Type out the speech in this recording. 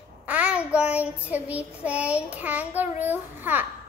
I'm going to be playing Kangaroo Hop.